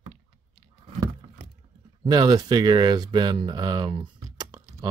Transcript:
Now this figure has been